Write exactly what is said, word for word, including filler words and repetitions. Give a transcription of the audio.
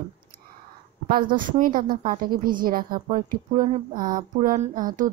পাঁচ দশ মিনিট আপনার পাটাকে ভিজিয়ে রাখার পর একটি পুরান পুরান।